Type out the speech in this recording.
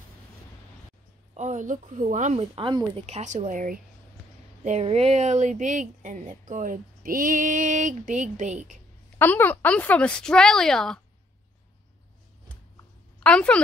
Oh, look who I'm with. I'm with a cassowary. They're really big and they've got a big, big beak. I'm from Australia. I'm from